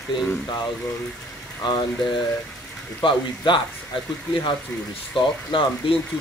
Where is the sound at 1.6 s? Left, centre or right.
Left.